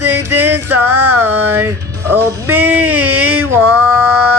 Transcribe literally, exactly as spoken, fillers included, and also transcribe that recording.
Inside of me. One.